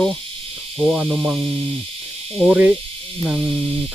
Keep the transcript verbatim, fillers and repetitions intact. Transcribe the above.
O anumang uri ng.